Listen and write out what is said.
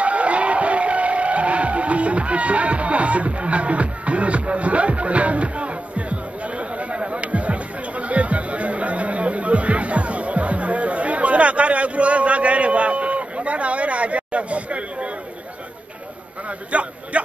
Suna ƙarewa guro zan zagaye ne fa. Kuma na wai na.